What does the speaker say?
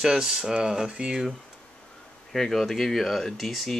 Just a few. Here you go. They give you a DC.